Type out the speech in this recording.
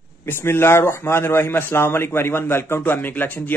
बिस्मिल्लाहिर्रहमानिर्रहीम। अस्सलाम वालेकुम everyone, welcome to MA collection ji.